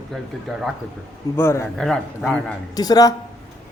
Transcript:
तिथं राखतो. बरं. घरात गाणं. तिसरा?